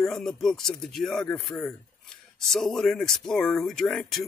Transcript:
On the books of the geographer. So would an explorer who drank too